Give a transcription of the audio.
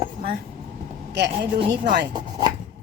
มา แกะให้ดูนิดหน่อย